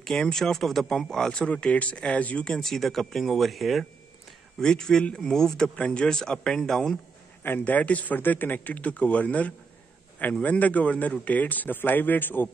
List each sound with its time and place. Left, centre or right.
0.0 s speech: centre
7.4 s speech: left